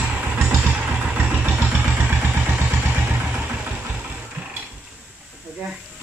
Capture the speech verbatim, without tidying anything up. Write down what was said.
Oke.